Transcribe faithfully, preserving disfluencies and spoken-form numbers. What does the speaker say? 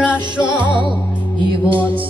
Прошел, и вот.